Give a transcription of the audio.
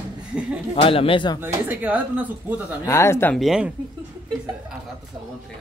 Ah, la mesa. No dice que va a una sucuta también. Ah, están bien. Dice, al rato se lo voy a entregar.